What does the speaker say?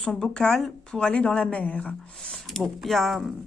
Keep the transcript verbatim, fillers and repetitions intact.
Son bocal pour aller dans la mer. Bon, il y a...